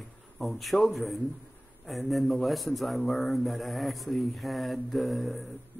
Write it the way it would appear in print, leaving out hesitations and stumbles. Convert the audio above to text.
own children, and then the lessons I learned that I actually had.